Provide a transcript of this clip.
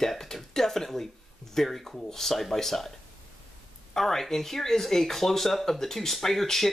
That, but they're definitely very cool side by side. All right, and here is a close-up of the two SpiderChic